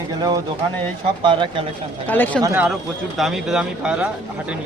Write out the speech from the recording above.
গেলেও দোকানে এই সব পায়রা কালেকশন থাকে। দোকানে Collection থাকে। আরো প্রচুর দামি দামি পায়রা হাটে নিয়ে।